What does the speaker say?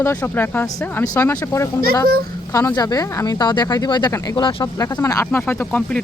সব লেখা আছে। আমি 6 মাসের পরে কোনগুলো খাওয়ানো যাবে আমি তাও দেখাই দিব। এই দেখেন, এগুলো সব লেখা আছে, মানে 8 মাস হয়তো কমপ্লিট।